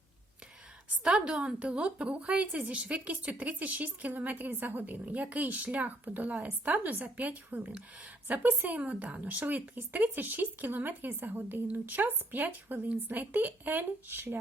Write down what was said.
Стадо антилоп рухається зі швидкістю 36 км за годину. Який шлях подолає стадо за 5 хвилин? Записуємо дану. Швидкість 36 км за годину, час 5 хвилин. Знайти L шлях.